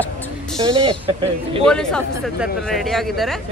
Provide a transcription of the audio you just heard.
Police officer ತರ ready ಆಗಿದ್ದಾರೆ.